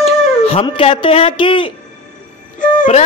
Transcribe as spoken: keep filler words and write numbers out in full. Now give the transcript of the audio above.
हम कहते हैं कि।